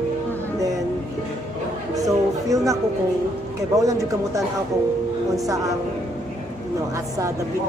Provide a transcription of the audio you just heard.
Then so feel na ko kung kay bawal lang jud kamutan ako kung unsa ang asa dapit.